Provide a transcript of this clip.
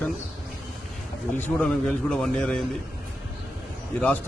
మేము గెలిచి కూడా 1 ఇయర్ అయింది. ఈ రాష్ట్ర.